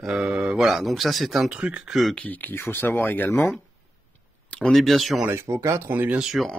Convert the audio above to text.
Voilà, donc ça c'est un truc qu'il faut savoir également. On est bien sûr en LiFePO 4, on est bien sûr